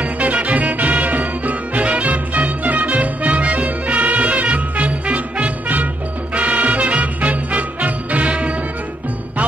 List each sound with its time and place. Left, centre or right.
0.0 s music: right